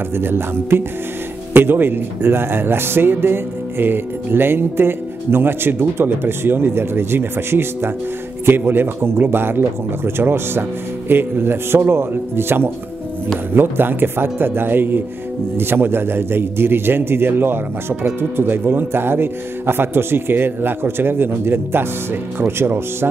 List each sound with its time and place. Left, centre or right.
0.2 s speech: right